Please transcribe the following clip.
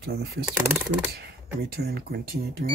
After the first MOSFET, meter and continue to.